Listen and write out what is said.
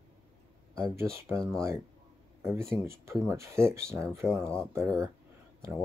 I've just been like, everything's pretty much fixed and I'm feeling a lot better than I